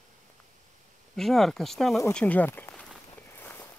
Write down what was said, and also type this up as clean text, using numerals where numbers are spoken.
Жарко, стало очень жарко.